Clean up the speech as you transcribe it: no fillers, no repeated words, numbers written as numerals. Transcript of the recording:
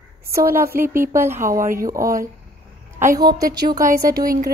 So lovely people, how are you all? I hope that you guys are doing great.